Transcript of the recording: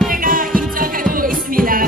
가 입장하고 있습니다.